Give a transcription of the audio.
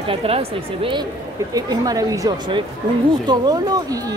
Acá atrás, ahí se ve, es maravilloso, ¿eh? Un gusto, Bolo, y